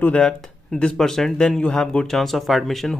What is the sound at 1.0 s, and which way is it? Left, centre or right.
Speech, centre.